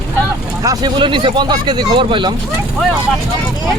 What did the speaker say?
খাসি বলে নিচে 50 কেজি খবর পাইলাম।